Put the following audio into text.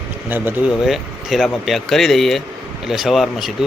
અને બધું હવે થેલામાં પેક કરી દઈએ એટલે સવારમાં સીધું.